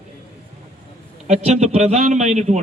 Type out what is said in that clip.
అత్యంత ప్రధానమైనటువంటి.